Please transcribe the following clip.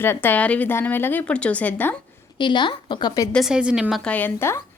తయారీ విధానం ఎలాగో ఇప్పుడు చూసేద్దాం. ఇలా ఒక పెద్ద సైజు నిమ్మకాయ అంతా.